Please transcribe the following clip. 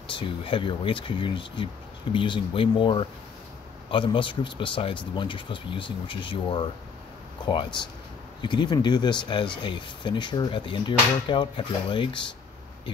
to heavier weights because you'll be using way more other muscle groups besides the ones you're supposed to be using, which is your quads. You could even do this as a finisher at the end of your workout after your legs. If